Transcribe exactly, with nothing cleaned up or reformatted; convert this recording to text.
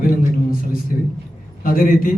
ಅಭಿನಂದನೆಗಳನ್ನು ಸಲ್ಲಿಸ್ತೀವಿ. ಅದೇ ರೀತಿ.